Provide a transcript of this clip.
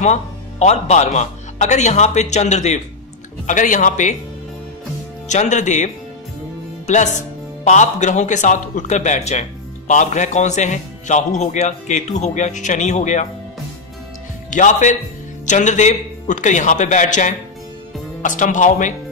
8वां और 12वां। अगर यहां पे चंद्रदेव प्लस पाप ग्रहों के साथ उठकर बैठ जाएं, पाप ग्रह कौन से हैं? राहु हो गया, केतु हो गया, शनि हो गया, या फिर चंद्रदेव उठकर यहां पे बैठ जाएं अष्टम भाव में।